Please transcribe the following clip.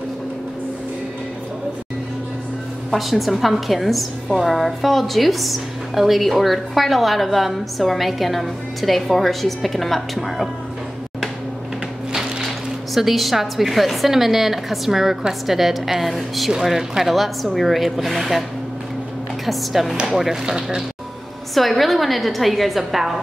Washing some pumpkins for our fall juice. A lady ordered quite a lot of them, so we're making them today for her. She's picking them up tomorrow. So these shots we put cinnamon in, a customer requested it, and she ordered quite a lot, so we were able to make a custom order for her. So I really wanted to tell you guys about